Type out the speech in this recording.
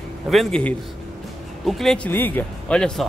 Tá vendo, guerreiros? O cliente liga, olha só.